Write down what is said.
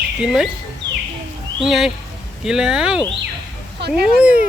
กินไหม นี่ไง กินแล้ว อุ้ย